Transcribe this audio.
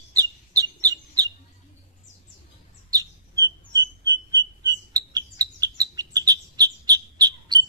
(no speech)